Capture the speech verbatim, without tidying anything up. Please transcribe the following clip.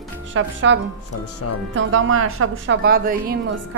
Shabu shabu? Shabu shabu. Então dá uma shabu-shabada aí nos